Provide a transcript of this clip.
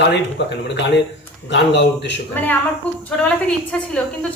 গানে ঢোকা কেন, মানে গান গাওয়ার উদ্দেশ্য কেন? মানে আমার খুব ছোটবেলা থেকে ইচ্ছা ছিল, কিন্তু।